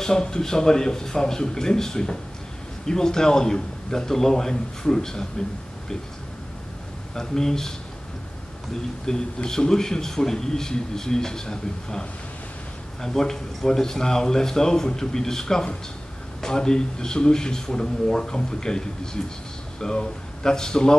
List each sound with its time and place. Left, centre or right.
0.0 s a man's voice: centre
7.2 s a man's voice: centre
9.0 s a man's voice: centre
19.8 s speech: centre